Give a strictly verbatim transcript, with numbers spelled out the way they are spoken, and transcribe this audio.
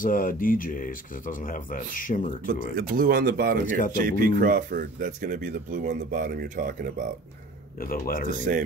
Uh, D J's, because it doesn't have that shimmer to it. But The blue on the bottom here, J P blue. Crawford, that's going to be the blue on the bottom you're talking about. Yeah, the lettering. The same.